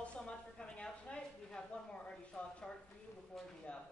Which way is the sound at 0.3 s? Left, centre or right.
Centre.